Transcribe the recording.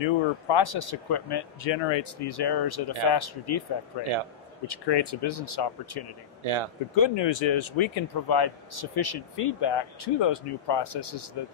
Newer process equipment generates these errors at a faster defect rate, which creates a business opportunity. The good news is we can provide sufficient feedback to those new processes that